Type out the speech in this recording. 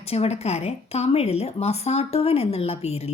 കച്ചവടക്കാരെ തമിഴിൽ മസാട്ടുവൻ എന്നുള്ള പേരിൽ.